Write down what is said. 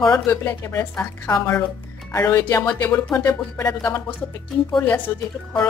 ঘৰত গৈ পেলাই একেবাৰে চাহ খাম। আৰু এতিয়া মই টেবুলখনতে বহি পেলাই দুটামান বস্তু পেকিং কৰি আছোঁ, যিহেতু ঘৰত।